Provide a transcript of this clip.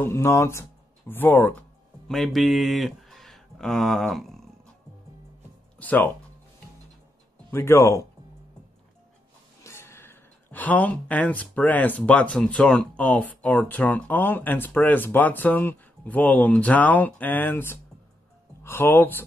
Not work. Maybe so we go home and press button turn off or turn on and press button volume down and hold.